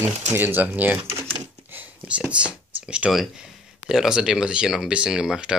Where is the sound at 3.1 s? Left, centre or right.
Centre.